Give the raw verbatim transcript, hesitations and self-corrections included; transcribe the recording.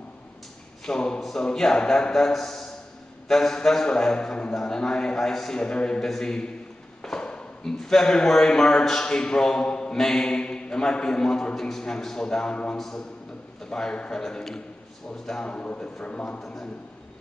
So so yeah, that that's that's that's what I have coming down, and I I see a very busy February, March, April, May. There might be a month where things kind of slow down once the, the, the buyer credit maybe slows down a little bit for a month, and then.